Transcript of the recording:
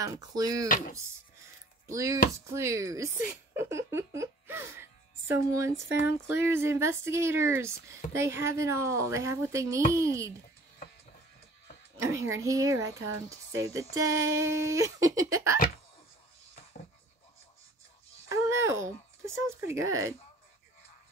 Clues. Blue's Clues. Someone's found clues. The investigators. They have it all. They have what they need. I'm here and here I come to save the day. I don't know. This sounds pretty good.